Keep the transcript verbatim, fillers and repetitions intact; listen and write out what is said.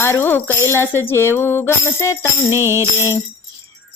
મારું કૈલાસ જેવું ગમશે તમને રે.